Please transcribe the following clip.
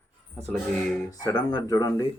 అసలుకి సడన్గా చూడండి.